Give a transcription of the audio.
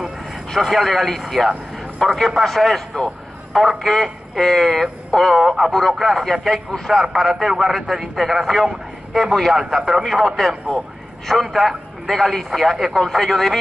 Social de Galicia. Por que pasa isto? Porque a burocracia que hai que usar para ter unha renta de integración é moi alta, pero ao mesmo tempo Xunta de Galicia e Concello de Vigo.